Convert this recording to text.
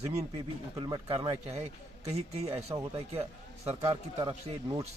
ज़मीन पे भी इम्प्लीमेंट करना चाहे। कहीं कहीं ऐसा होता है कि सरकार की तरफ से नोटिस।